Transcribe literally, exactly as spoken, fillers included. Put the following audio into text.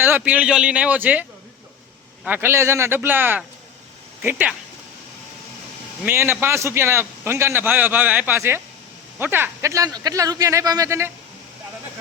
પીળજો લઈને આવ્યો છે. આ કલેજાના ડબલા ઘટ્યા. મેં એને પાંચ રૂપિયાના ભંગારના ભાવે ભાવે આપ્યા છે. મોટા, કેટલા કેટલા રૂપિયાના આપ્યા મેં તને?